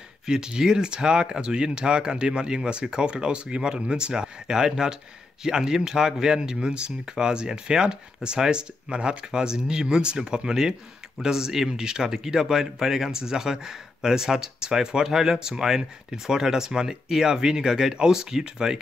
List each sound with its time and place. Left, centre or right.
0.3 s speech: centre